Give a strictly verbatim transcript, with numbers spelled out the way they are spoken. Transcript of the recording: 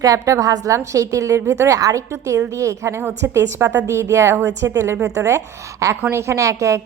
ক্র্যাবটা ভাজলাম সেই তেলের ভেতরে আরেকটু তেল দিয়ে এখানে হচ্ছে তেজপাতা দিয়ে দেওয়া হয়েছে তেলের ভেতরে। এখন এখানে একে এক।